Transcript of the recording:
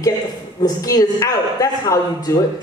Get the mosquitoes out. That's how you do it.